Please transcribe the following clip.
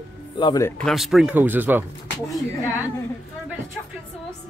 Loving it. Can I have sprinkles as well? Of course you can. Want a bit of chocolate sauce?